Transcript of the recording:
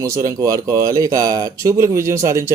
ముసుగు రంగు వాడుకోవాలి. ఇక చూపులకు విజయం సాధించే.